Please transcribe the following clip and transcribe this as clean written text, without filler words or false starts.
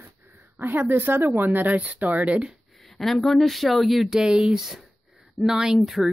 I have this other one that I started, and I'm going to show you days 9 through